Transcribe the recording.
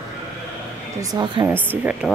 There's all kind of secret doors.